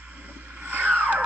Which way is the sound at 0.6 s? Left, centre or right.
Right.